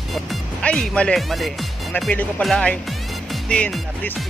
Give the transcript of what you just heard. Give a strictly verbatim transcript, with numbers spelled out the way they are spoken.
Ay, mali, mali. Ang napili ko pala ay fifteen. At least.